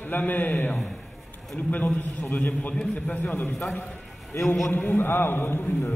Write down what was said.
La mère, elle nous présente ici son deuxième produit, elle s'est placée en obstacle et on retrouve une.